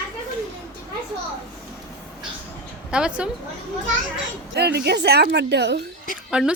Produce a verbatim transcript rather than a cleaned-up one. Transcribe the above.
তাবাসসুম। গেছে আমারটাও। অন্য।